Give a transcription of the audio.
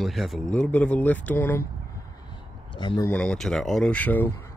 We have a little bit of a lift on them. I remember when I went to that auto show,